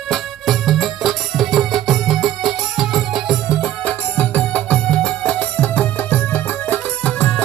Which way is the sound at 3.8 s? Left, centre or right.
Centre.